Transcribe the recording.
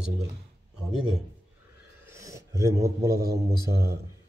Bir nima deydi, remont bo'ladigan bo'lsa.